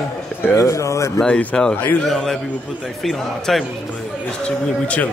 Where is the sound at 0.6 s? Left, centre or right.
Left.